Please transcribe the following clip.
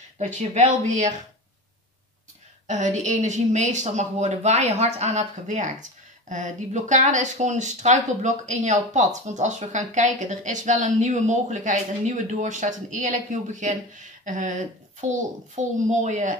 Dat je wel weer die energie meester mag worden waar je hard aan hebt gewerkt. Die blokkade is gewoon een struikelblok in jouw pad. Want als we gaan kijken, er is wel een nieuwe mogelijkheid, een nieuwe doorstart, een eerlijk nieuw begin. Vol mooie